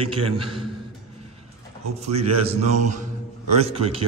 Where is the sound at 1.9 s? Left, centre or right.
Centre.